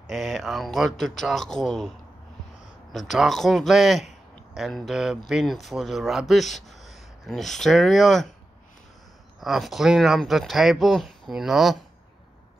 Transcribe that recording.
And I got the charcoal there, and the bin for the rubbish, and the stereo. I've cleaned up the table, you know.